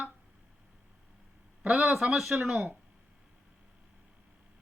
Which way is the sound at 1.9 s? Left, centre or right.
Centre.